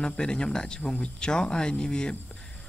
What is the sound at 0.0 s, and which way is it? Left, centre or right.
Speech, centre.